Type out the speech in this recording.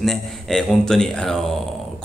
ね、本当に、